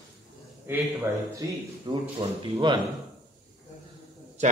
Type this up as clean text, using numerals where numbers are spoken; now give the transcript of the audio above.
8 by 3 root 21।